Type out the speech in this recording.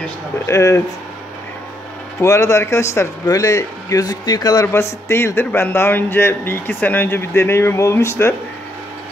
Evet. Bu arada arkadaşlar böyle gözüktüğü kadar basit değildir. Ben daha önce bir iki sene önce bir deneyimim olmuştu.